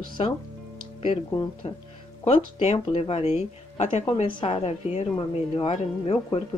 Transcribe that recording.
Pergunta: quanto tempo levarei até começar a ver uma melhora no meu corpo?